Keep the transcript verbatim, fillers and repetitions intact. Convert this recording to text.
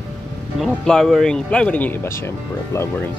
Mga flowering, flowering yung iba syempre, flowering.